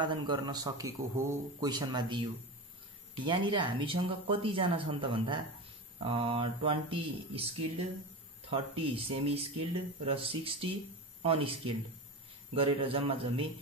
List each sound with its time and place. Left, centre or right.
0.0 s speech: centre
3.3 s speech: centre